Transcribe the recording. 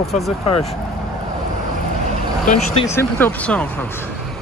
Pra fazer caixa. Então a gente tem sempre ter opção, sabe?